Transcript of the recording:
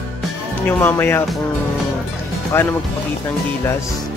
Nyo mamaya kung paano magpakita ng gilas.